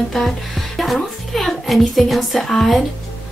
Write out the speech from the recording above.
Like that. Yeah, I don't think I have anything else to add.